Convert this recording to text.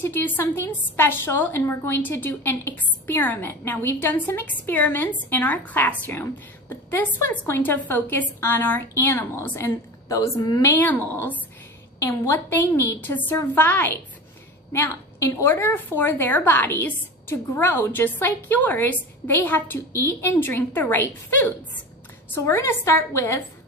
To do something special, and we're going to do an experiment. Now, we've done some experiments in our classroom, but this one's going to focus on our animals and those mammals and what they need to survive. Now, in order for their bodies to grow just like yours, they have to eat and drink the right foods. So we're going to start with